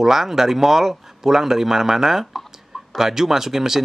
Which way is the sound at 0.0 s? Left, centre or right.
Centre.